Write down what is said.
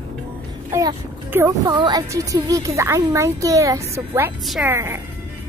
Oh yeah, go follow FGTeeV because I might get a sweatshirt.